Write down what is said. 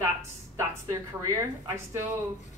That's their career. I still